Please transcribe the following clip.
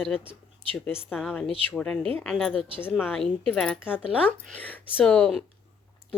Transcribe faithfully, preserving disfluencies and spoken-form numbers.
చూపిస్తాను, అవన్నీ చూడండి. అండ్ అది వచ్చేసి మా ఇంటి వెనకాతల. సో.